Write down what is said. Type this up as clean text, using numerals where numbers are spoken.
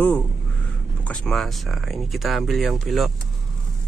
Puskesmas. Nah, ini kita ambil yang belok.